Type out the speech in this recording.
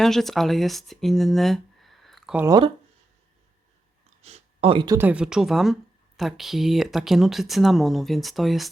Księżyc, ale jest inny kolor. O, i tutaj wyczuwam takie nuty cynamonu, więc to jest